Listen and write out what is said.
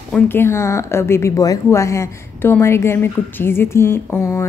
उनके यहाँ baby boy हुआ है। तो हमारे घर में कुछ चीज़ें थीं और।